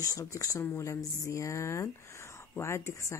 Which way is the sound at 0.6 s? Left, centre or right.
Left.